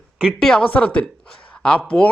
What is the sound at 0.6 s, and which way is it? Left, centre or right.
Speech, left.